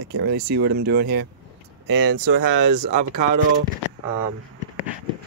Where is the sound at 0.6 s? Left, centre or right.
Right.